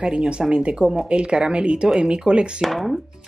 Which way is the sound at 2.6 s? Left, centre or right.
Centre.